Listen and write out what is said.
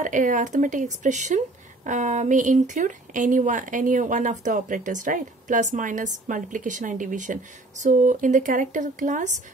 Arithmetic expression may include any one of the operators, right? Plus, minus, multiplication and division. So in the character class,